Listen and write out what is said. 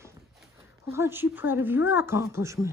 Well, aren't you proud of your accomplishment?